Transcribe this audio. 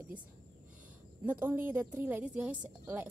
This, not only the tree like this, guys, like.